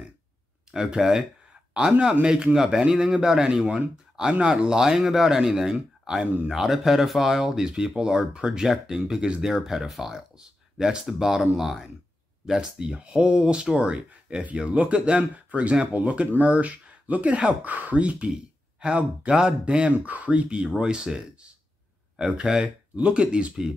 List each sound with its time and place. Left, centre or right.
0.7 s a man's voice: centre